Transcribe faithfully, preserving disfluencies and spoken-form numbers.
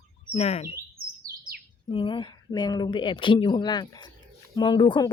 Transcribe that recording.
นาน นี่นะแมงลงไปแอบกินอยู่ข้างล่าง มองดูข้างบน